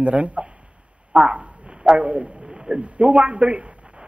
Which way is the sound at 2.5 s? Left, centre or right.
Centre.